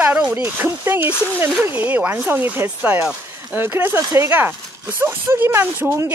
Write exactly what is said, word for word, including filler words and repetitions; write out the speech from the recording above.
바로 우리 금땡이 심는 흙이 완성이 됐어요. 어, 그래서 저희가 쑥쑥이만 좋은 게